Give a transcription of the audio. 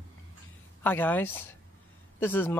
Hi guys, this is